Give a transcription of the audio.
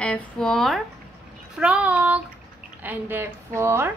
F for frog and F for